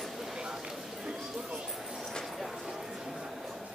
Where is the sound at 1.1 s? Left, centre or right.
Right.